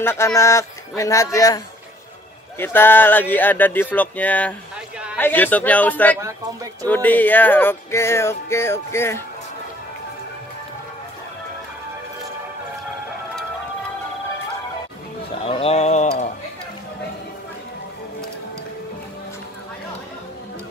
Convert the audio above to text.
Anak-anak Minhaj ya. Kita lagi ada di vlognya YouTube-nya Ustadz Rudi ya. Oke. Insya Allah.